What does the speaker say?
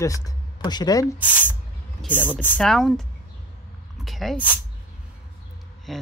Just push it in. Hear that little bit of sound. Okay.